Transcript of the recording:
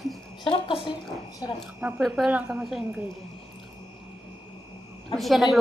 Sarap kasi. Sarap. Mag-prepare lang kami sa ingredients. Siya.